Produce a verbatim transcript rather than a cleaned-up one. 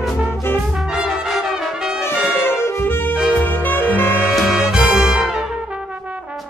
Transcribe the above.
(no speech)